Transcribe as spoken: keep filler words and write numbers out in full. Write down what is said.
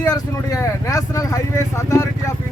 அரசினுடைய national highways authority of.